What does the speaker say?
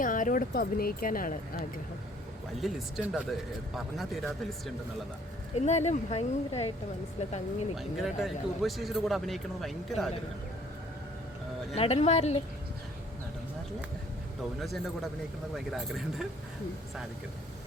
ആരോടൊപ്പം അഭിനയിക്കാനാണ് ആഗ്രഹം? വലിയ ലിസ്റ്റ് ഉണ്ട്, അത് പറഞ്ഞാൽ തീരാത്ത ലിസ്റ്റ് ഉണ്ടെന്നുള്ളതാണ്. എന്നാലും ഭയങ്കരമായിട്ട് മനസ്സിൽ തങ്ങി നിൽക്കുന്ന ഭയങ്കരമായിട്ട് എനിക്ക് ഉർവശി ചേച്ചിയുടെ കൂടെ അഭിനയിക്കണമെന്ന് ഭയങ്കര ആഗ്രഹമുണ്ട്. ഞാൻ നടന്മാരില്? നടന്മാരിലെ ടൊവിനോ ചേട്ടന്റെ കൂടെ അഭിനയിക്കണമെന്ന് ഭയങ്കര ആഗ്രഹമുണ്ട്, സാധിക്കട്ടെ.